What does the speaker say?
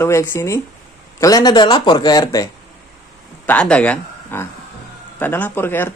RW ke sini. Kalian ada lapor ke RT? Tak ada kan? Nah, tak ada lapor ke RT.